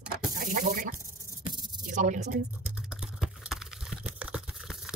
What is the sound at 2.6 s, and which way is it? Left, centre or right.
Typing, centre.